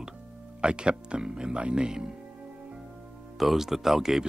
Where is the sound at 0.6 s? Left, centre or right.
Centre.